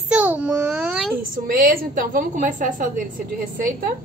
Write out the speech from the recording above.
Isso, mãe. Isso mesmo, então vamos começar essa delícia de receita?